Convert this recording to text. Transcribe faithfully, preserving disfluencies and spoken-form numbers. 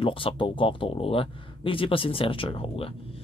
六十度角度度咧，呢支筆先寫得最好嘅。